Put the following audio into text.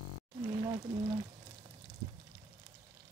Ning·a, ning·a.